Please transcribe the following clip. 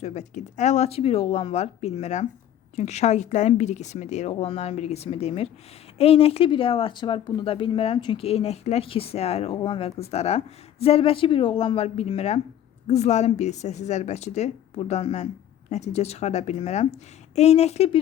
Söhbət gedir. Əlaçı bir oğlan var, bilmirəm. Çünki şagirdlərin bir qismi deyir, oğlanların bir qismi demir. Eynəkli bir əlaçı var, bunu da bilmirəm. Çünki eynəklilər iki hissəyə ayırır, oğlan və qızlara. Zərbəçi bir oğlan var, bilmirəm. Qızların bir hissəsi zərbəçidir. Buradan mən nəticə çıxarda bilmirəm. Eynəkli bir